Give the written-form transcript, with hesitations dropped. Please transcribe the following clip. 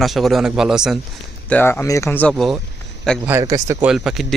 আশা করি অনেক ভালো আছেন। তা আমি এখন যাব এক ভাইয়ের কাছ থেকে কোয়েল পাখির।